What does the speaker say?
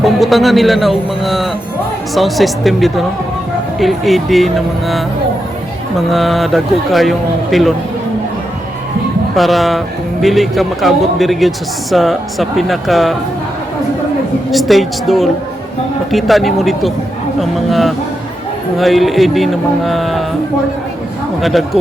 Pambutangan nila na og mga sound system dito, no? LED na mga dagko kayong pilon para kung dili ka makaabot diri gyud sa pinaka stage dool, makita nimo dito ang mga LED na mga dagko.